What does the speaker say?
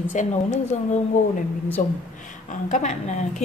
Mình sẽ nấu nước dưa ngô để mình dùng. Các bạn khi.